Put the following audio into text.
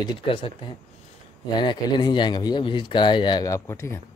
Visit कर सकते हैं, यानी अकेले नहीं जाएंगे भैया, विजिट कराया जाएगा आपको, ठीक है।